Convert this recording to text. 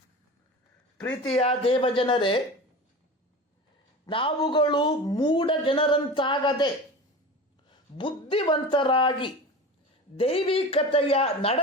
ಪ್ರೀತಿಯ ದೇವಜನರೇ, ನಾವುಗಳು ಮೂಢ ಜನರಂತಾಗದೆ ಬುದ್ಧಿವಂತರಾಗಿ ದೈವಿಕತೆಯ.